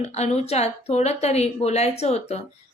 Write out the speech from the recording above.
अनुच्या थोडं तरी बोलायचं होतं.